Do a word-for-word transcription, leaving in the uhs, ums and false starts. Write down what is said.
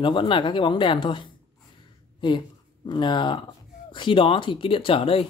Nó vẫn là các cái bóng đèn thôi. Thì à, khi đó thì cái điện trở đây.